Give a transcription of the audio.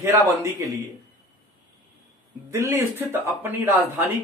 घेराबंदी के लिए दिल्ली स्थित अपनी राजधानी।